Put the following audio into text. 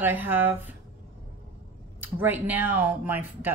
I have right now, that